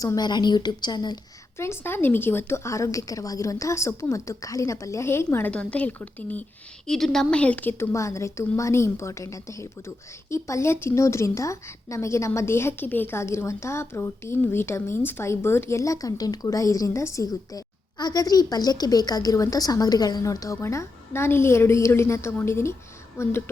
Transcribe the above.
Soumya Rani YouTube channel. Friends, ನಾನು ನಿಮಗೆ ಇವತ್ತು ಆರೋಗ್ಯಕರವಾಗಿರುವಂತಹ ಸೊಪ್ಪು ಮತ್ತು ಕಾಳಿನ ಪಲ್ಯ ಹೇಗೆ ಮಾಡೋದು ಅಂತ ಹೇಳ್ಕೊಡ್ತೀನಿ. ಇದು ನಮ್ಮ ಹೆಲ್ತ್ಗೆ ತುಂಬ ಅಂದರೆ ತುಂಬಾ ಇಂಪಾರ್ಟೆಂಟ್ ಅಂತ ಹೇಳ್ಬೋದು. ಈ ಪಲ್ಯ ತಿನ್ನೋದ್ರಿಂದ ನಮಗೆ ನಮ್ಮ ದೇಹಕ್ಕೆ ಬೇಕಾಗಿರುವಂತಹ protein, vitamins, fibre ಎಲ್ಲ ಕಂಟೆಂಟ್ ಕೂಡ ಇದರಿಂದ ಸಿಗುತ್ತೆ. ಹಾಗಾದರೆ ಈ ಪಲ್ಯಕ್ಕೆ ಬೇಕಾಗಿರುವಂಥ ಸಾಮಗ್ರಿಗಳನ್ನ ನೋಡ್ತಾ ಹೋಗೋಣ. ನಾನಿಲ್ಲಿ 2 ಈರುಳ್ಳಿನ ತೊಗೊಂಡಿದ್ದೀನಿ, ಒಂದು.